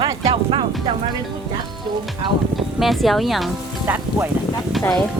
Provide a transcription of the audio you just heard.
มาเจ้ามาเป็นผู้จับจูงเอา แม่เสียวอหย่าง ตัดกล้วยนะตัด ใส่